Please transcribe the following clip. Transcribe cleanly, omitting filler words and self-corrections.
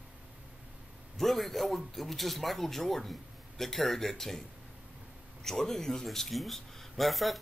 Really, it was just Michael Jordan that carried that team. Jordan didn't use an excuse. Matter of fact,